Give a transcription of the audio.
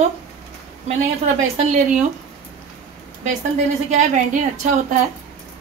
मैंने यहाँ थोड़ा बेसन ले रही हूँ। बेसन देने से क्या है, बाइंडिंग अच्छा होता है।